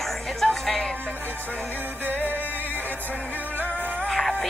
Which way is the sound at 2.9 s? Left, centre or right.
Right.